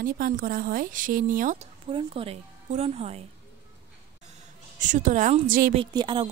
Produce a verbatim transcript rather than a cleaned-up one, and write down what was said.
পান করা হয় সেই নিয়ত পূরণ করে, পূরণ হয়। সুতরাং যে ব্যক্তি আরোগ্য।